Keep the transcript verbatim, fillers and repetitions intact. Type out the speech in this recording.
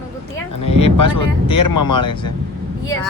હતું ત્યાં. અને એ પાછું તેરમાં માળે છે. યસ.